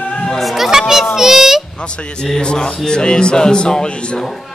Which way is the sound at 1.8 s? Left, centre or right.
Left.